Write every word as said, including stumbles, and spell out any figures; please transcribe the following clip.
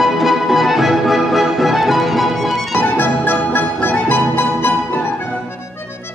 (no speech)